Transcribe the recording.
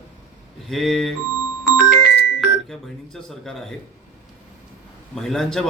हे लाडक्या बहिणींचं सरकार आहे. महिलांच्या.